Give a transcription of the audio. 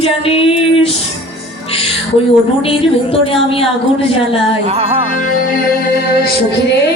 জানিস, ওই উনুনের ভেতরে আমি আগুন জ্বালাই। সখীরে।